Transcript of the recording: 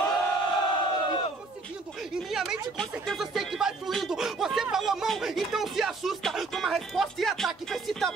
E vou conseguindo, e minha mente com certeza eu sei que vai fluindo. Você falou mão, então se assusta. Toma a resposta e ataque, vê se tá.